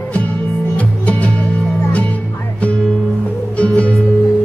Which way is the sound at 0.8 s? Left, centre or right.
Left.